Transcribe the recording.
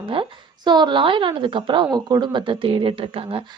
So ஒரு lawyer ஆனதுக்கப்புறம் அவங்க குடும்பத்தை தேடிட்டு இருக்காங்க.